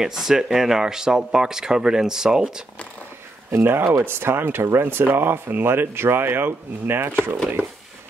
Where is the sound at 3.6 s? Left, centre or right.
Right.